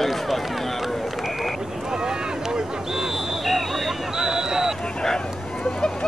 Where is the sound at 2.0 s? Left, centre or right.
Right.